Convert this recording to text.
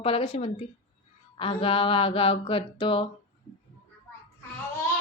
पप्पाला कशी म्हणती? आगाव आगाव करतो.